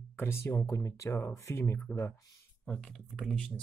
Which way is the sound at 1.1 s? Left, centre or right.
Left.